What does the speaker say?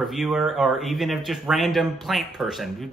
Reviewer, or even if just random plant person.